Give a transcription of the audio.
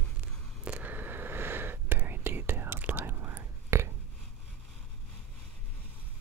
Very detailed line work.